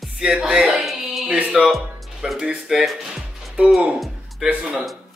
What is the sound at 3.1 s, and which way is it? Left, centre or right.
Music, right.